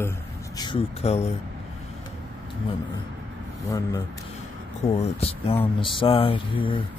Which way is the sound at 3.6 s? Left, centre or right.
Centre.